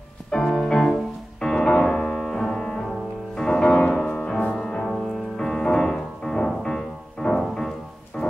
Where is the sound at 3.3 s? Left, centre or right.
Centre.